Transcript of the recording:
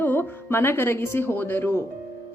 ಮನಕರಗಿಸಿ ಹೋದರು.